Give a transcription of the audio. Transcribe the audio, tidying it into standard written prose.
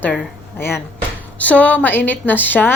Ayan. So, mainit na siya.